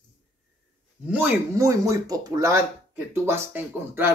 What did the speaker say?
Muy, muy, muy popular que tú vas a encontrar.